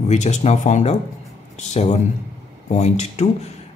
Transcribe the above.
We just now found out 7.2.